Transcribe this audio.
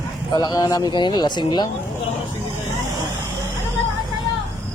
Kala ka nga namin kanina, lasing lang.